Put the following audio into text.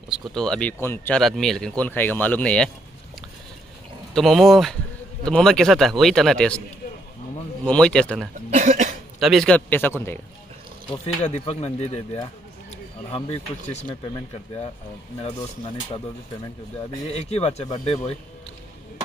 उसको तो अभी कौन चार आदमी है, लेकिन कौन खाएगा मालूम नहीं है। तो मोमो कैसा था? वही था ना टेस्ट? मोमो ही टेस्ट था ना। तो अभी इसका पैसा कौन देगा? कॉफ़ी का दीपक नंदी दे दिया और हम भी कुछ चीज़ में पेमेंट कर दिया और मेरा दोस्त नानी तादो भी पेमेंट कर दिया। अभी ये एक ही बच्चा बर्थडे बॉय।